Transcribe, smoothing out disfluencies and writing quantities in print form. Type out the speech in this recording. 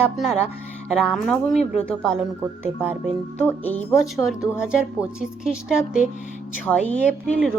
আপনারা রামনবমী ব্রত পালন করতে পারবেন। তো এই বছর 2025 খ্রিস্টাব্দে 6ই এপ্রিল।